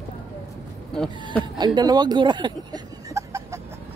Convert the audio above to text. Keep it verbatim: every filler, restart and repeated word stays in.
Ang dalawang gurang.